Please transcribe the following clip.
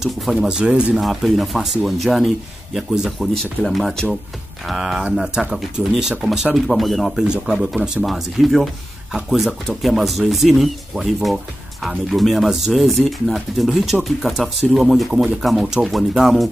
Kufanya mazoezi na hapewi nafasi uwanjani ya kuweza kuonyesha kile ambacho anataka kukionyesha kwa mashabiki pamoja na wapenzi wa klabu ya Wekundu wa Msimbazi. Hivyo hakuweza kutokea mazoezini, kwa hivyo amegomea mazoezi na kitendo hicho kikatafsiriwa moja kwa moja kama utovu wa nidhamu.